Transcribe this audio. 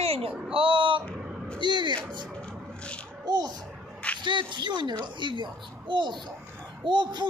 Events also, state funeral events also, or.